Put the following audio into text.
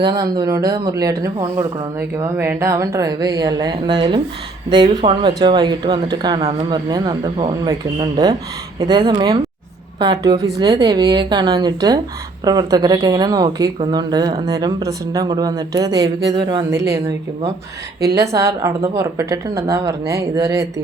നന്ദുവിനോട് മുരളിയേട്ടന് phone കൊടുക്കണമെന്ന് ചോദിക്കുമ്പോൾ വേണ്ട, അവൻ ഡ്രൈവ് ചെയ്യല്ലേ, എന്തായാലും ദേവി ഫോൺ വെച്ചോ, വൈകിട്ട് വന്നിട്ട് കാണാമെന്നും പറഞ്ഞ് നന്ദ ഫോൺ വയ്ക്കുന്നുണ്ട്. ഇതേ സമയം പാർട്ടി ഓഫീസിൽ ദേവിയെ കാണാഞ്ഞിട്ട് പ്രവർത്തകരൊക്കെ ഇങ്ങനെ നോക്കി നിൽക്കുന്നുണ്ട്. അന്നേരം പ്രസിഡന്റ് അങ്ങോട്ട് വന്നിട്ട് ദേവിക ഇതുവരെ വന്നില്ലേ എന്ന് ചോദിക്കുമ്പോൾ ഇല്ല സാർ, അവിടുന്ന് പുറപ്പെട്ടിട്ടുണ്ടെന്നാണ് പറഞ്ഞത്, ഇതുവരെ എത്തി.